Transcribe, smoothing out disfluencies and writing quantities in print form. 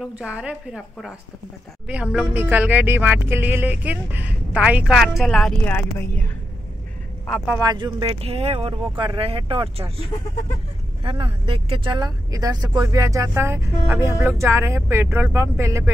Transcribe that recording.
लोग जा रहे हैं, फिर आपको रास्ते में बता। अभी हम लोग निकल गए डीमार्ट के लिए, लेकिन ताई कार चला रही है आज भैया। पापा बाजू में बैठे हैं और वो कर रहे हैं टॉर्चर, है ना। देख के चला, इधर से कोई भी आ जाता है। अभी हम लोग जा रहे हैं पेट्रोल पंप, पहले।